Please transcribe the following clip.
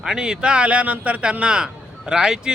आणि इथं आल्यानंतर त्यांना राहायची.